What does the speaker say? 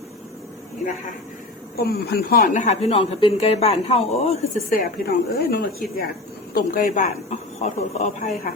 นี่นะคะ ต้มห่อนๆนะคะ พี่น้องถ้าเป็นไก่บ้านเฮาโอ้ยคือสิแซ่บพี่น้องเอ้ยน้องก็คิดอยากต้มไก่บ้านอ๋อขอโทษขออภัยค่ะ